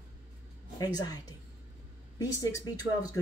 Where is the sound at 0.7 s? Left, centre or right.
Centre.